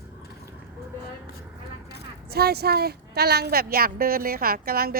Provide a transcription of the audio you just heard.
ใช่ใช่กำลังแบบอยากเดินเลยค่ะกำลังเดิน